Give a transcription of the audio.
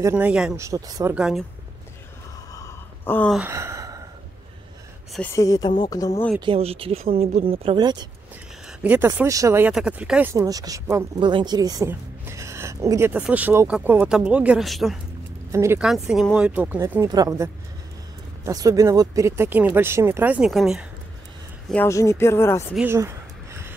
Наверное, я ему что-то сварганю. Соседи там окна моют, я уже телефон не буду направлять. Где-то слышала, я так отвлекаюсь немножко, чтобы вам было интереснее. Где-то слышала у какого-то блогера, что американцы не моют окна. Это неправда. Особенно вот перед такими большими праздниками. Я уже не первый раз вижу.